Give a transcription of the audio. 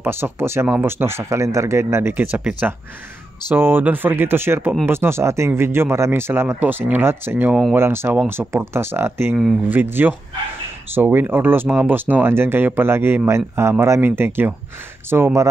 Pasok po siya mga boss no sa calendar guide na dikit sa petsa. So don't forget to share po mga boss no sa ating video. Maraming salamat po sa inyong lahat, sa inyong walang sawang suporta sa ating video. So win or lose mga boss no, andyan kayo palagi. Maraming thank you. So